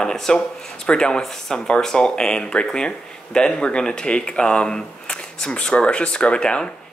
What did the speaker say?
So spray it down with some Varsol and brake cleaner. Then we're gonna take some scrub brushes, scrub it down.